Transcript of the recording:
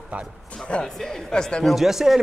Otário. Podia ser ele,